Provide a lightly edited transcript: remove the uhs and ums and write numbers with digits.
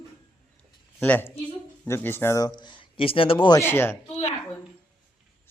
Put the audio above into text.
લે, જો કૃષ્ણા તો બહુ હોશિયાર. તું.